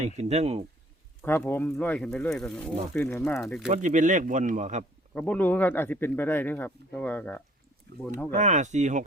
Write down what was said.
ขึ้นเทิง ครับผมลอยขึ้นไปเลยแบบโอ้ตื่นขึ้นมาดึก มันจะเป็นเลขบนบ่ครับ ๆก็บ่รู้ครับอาจสิเป็นไปได้เด้อครับแต่ว่าก็บนเฮาก็ 546